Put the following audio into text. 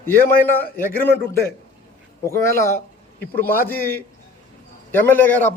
ఏమైనా అగ్రిమెంట్ ఉంటే ఒకవేళ ఇప్పుడు మాజీ ఎమ్మెల్యే గారు.